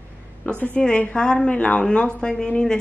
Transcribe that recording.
No sé si dejármela o no, estoy bien indecisa.